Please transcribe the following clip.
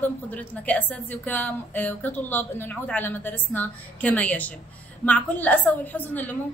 قدرتنا كأساتذة وكطلاب إنه نعود على مدارسنا كما يجب. مع كل الأسى والحزن اللي ممكن.